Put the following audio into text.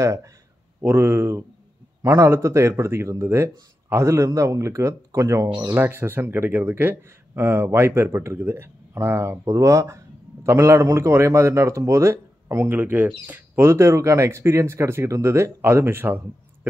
ஒரு மன அழுத்தத்தை ஏற்படுத்திக்கிட்டு இருந்தது. அதிலிருந்து அவங்களுக்கு கொஞ்சம் ரிலாக்ஸேஷன் கிடைக்கிறதுக்கு வாய்ப்பு ஏற்பட்டிருக்குது. ஆனால் பொதுவாக தமிழ்நாடு முழுக்க ஒரே மாதிரி நடத்தும்போது அவங்களுக்கு பொதுத் தேர்வுக்கான எக்ஸ்பீரியன்ஸ் கிடச்சிக்கிட்டு இருந்தது, அது மிஸ் ஆகும்.